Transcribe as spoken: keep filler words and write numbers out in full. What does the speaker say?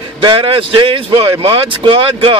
Badass James Boy, Mod Squad God.